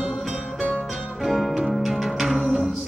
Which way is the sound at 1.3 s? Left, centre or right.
Centre.